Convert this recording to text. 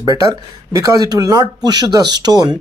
Better because it will not push the stone.